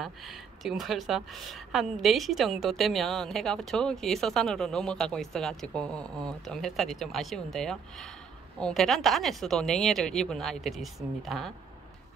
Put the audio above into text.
지금 벌써 한 4시 정도 되면 해가 저기 서산으로 넘어가고 있어가지고 좀 햇살이 좀 아쉬운데요. 베란다 안에서도 냉해를 입은 아이들이 있습니다.